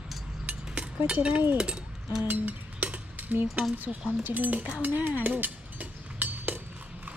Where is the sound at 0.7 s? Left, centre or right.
Right.